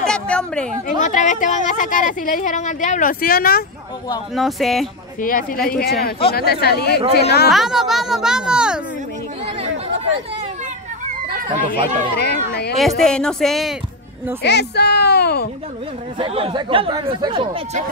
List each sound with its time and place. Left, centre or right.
0.0 s a sound: centre
1.0 s speech: left
4.4 s speech: centre
5.2 s speech: left
7.4 s speech: centre
11.4 s speech: right
12.2 s speech: left
12.7 s speech: centre
14.4 s a woman's voice: left
16.2 s speech: right